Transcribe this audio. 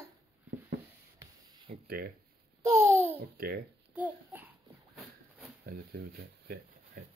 オッケー。オッケー。はい、じゃあ手見て。手。はい。